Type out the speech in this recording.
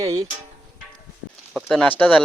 फक्त नाश्ता झाला.